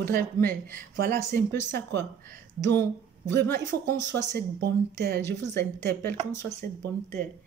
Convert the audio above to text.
Mais voilà, c'est un peu ça, quoi. Donc, vraiment, il faut qu'on soit cette bonne terre. Je vous interpelle qu'on soit cette bonne terre.